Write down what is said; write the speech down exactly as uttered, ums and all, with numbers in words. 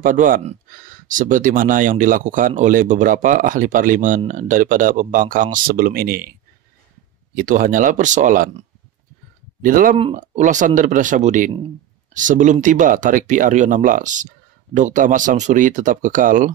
Perpaduan seperti mana yang dilakukan oleh beberapa ahli parlimen daripada pembangkang sebelum ini? Itu hanyalah persoalan. Di dalam ulasan daripada Shabudin, sebelum tiba tarikh P R U enam belas, Doktor Ahmad Samsuri tetap kekal.